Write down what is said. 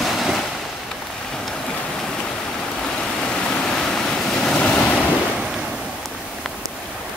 (no speech)